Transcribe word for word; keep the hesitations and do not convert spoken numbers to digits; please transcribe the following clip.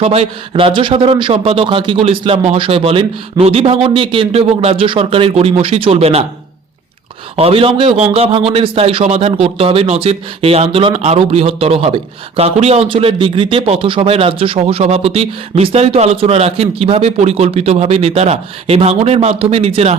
সভায় রাজ্য সাধারণ সম্পাদক হাকিকুল ইসলাম মহাশয় বলেন, নদী ভাঙন নিয়ে কেন্দ্র এবং রাজ্য সরকারের গড়িমসি চলবে না। অবিলম্বে গঙ্গা ভাঙনের স্থায়ী সমাধান করতে হবে, নচেত এই আন্দোলন আরও বৃহত্তর হবে। কাকুরিয়া অঞ্চলের ডিগ্রিতে পথসভায় রাজ্য সহসভাপতি বিস্তারিত আলোচনা রাখেন, কিভাবে পরিকল্পিতভাবে নেতারা এই ভাঙনের মাধ্যমে নিজের।